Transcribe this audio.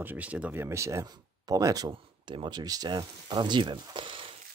Oczywiście dowiemy się po meczu, tym oczywiście prawdziwym.